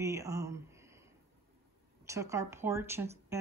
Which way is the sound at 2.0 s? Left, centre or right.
Centre.